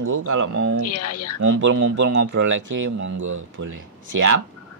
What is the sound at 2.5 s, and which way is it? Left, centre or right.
Speech, right.